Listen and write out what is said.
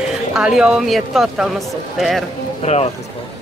Ali ovo mi je totalno super. Prelepo.